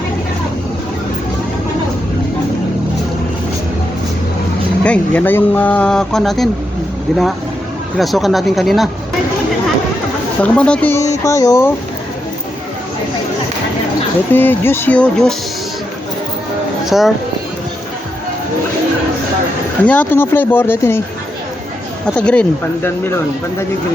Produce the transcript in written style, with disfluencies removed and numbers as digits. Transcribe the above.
Okay, yan na yung kuwan natin. Pinasukan natin kanina. Saan ba natin kayo? Ito yung juice yo, juice. Sir. Anya ito nga flavor dito ni. Ata green. Pandan melon, pandan yung green.